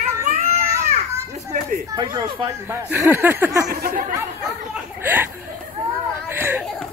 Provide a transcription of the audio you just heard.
Yes, baby. Pedro's fighting back.